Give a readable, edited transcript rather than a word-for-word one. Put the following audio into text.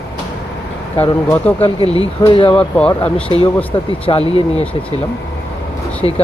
কারণ গতকালকে লিক হয়ে যাওয়ার পর আমি সেই অবস্থাতেই চালিয়ে নিয়ে এসেছিলাম, সেই।